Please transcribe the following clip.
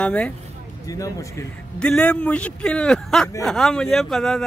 नाम है? जीना मुश्किल। दिले मुश्किल। हाँ, मुझे पता था।